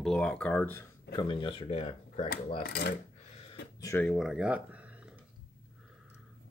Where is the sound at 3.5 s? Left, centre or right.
Centre.